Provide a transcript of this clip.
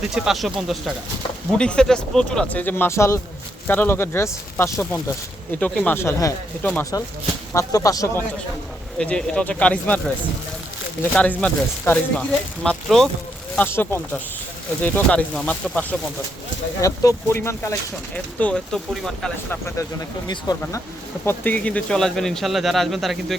দিচ্ছি 550 টাকা। বুটিক্সের ড্রেস প্রচুর আছে। এই যে মাশাল ক্যাটালগের ড্রেস 550। এটাও কি মাশাল? হ্যাঁ, এটাও মাশাল, মাত্র 550। এই যে এটা হচ্ছে কারিজমা ড্রেস, এই যে charisma dress, charisma মাত্র 550। এই যে এটাও কারিজমা, মাত্র 550। এত পরিমাণ কালেকশন, এত এত পরিমাণ কালেকশন আপনাদের জন্য, কেউ মিস করবেন না। তো প্রত্যেকে কিন্তু চলে আসবেন ইনশাল্লাহ। যারা আসবেন তারা কিন্তু।